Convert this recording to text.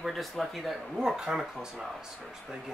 We're just lucky that we were kind of close on the outskirts, but again,